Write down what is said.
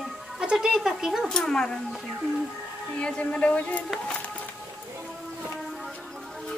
Acha, thik kaki, ha. Ha, marang thik. Iya, je mere huju do.